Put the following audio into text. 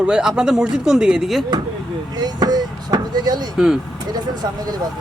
আপনাদের মসজিদ কোন দিকে? এদিকে? এই যে সামনে দিয়ে গেলি, এটা সামনে গেলি।